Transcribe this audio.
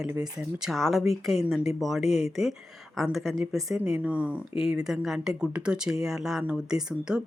వేసాను. చాలా వీక్ అయిందండి బాడీ అయితే. అందుకని చెప్పేసి నేను ఈ విధంగా అంటే గుడ్డుతో చేయాలా అన్న ఉద్దేశంతో.